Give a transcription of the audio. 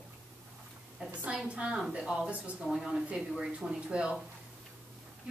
At the same time that all this was going on in February 2012,